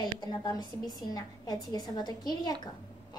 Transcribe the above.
Θέλετε να πάμε στην πισίνα έτσι για Σαββατοκύριακο;